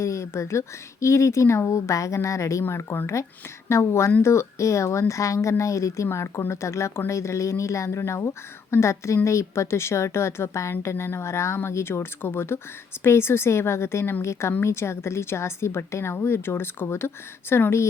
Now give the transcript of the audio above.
ಬದಲು ಈ ರೀತಿ ನಾವು ಬ್ಯಾಗನ್ನು ರೆಡಿ ಮಾಡಿಕೊಂಡ್ರೆ, ನಾವು ಒಂದು ಹ್ಯಾಂಗನ್ನು ಈ ರೀತಿ ಮಾಡಿಕೊಂಡು ತಗ್ಲಾಕೊಂಡು ಇದರಲ್ಲಿ ಏನಿಲ್ಲ ಅಂದರೂ ನಾವು ಒಂದು 10ರಿಂದ 20 ಶರ್ಟು ಅಥವಾ ಪ್ಯಾಂಟನ್ನು ನಾವು ಆರಾಮಾಗಿ ಜೋಡಿಸ್ಕೋಬೋದು. ಸ್ಪೇಸು ಸೇವ್ ಆಗುತ್ತೆ ನಮಗೆ. ಕಮ್ಮಿ ಜಾಗದಲ್ಲಿ ಜಾಸ್ತಿ ಬಟ್ಟೆ ನಾವು ಜೋಡಿಸ್ಕೋಬೋದು. ಸೊ ನೋಡಿ.